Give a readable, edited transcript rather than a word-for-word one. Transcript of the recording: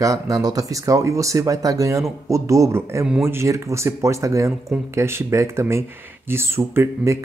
Na nota fiscal e você vai estar ganhando o dobro. É muito dinheiro que você pode estar ganhando com cashback também de supermercado.